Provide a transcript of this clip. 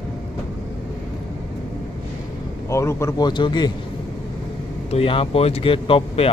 और ऊपर पहुंचोगे तो यहाँ पहुंच गए टॉप पे।